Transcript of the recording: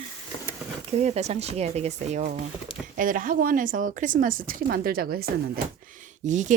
교회에다 장식해야 되겠어요. 애들 학원에서 크리스마스 트리 만들자고 했었는데 이게.